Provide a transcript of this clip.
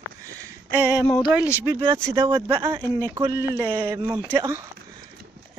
موضوع ال Spielplatz دوت بقى ان كل منطقة.